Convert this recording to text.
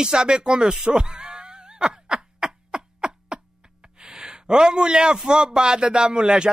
Saber como eu sou. Ô mulher afobada da mulher, já.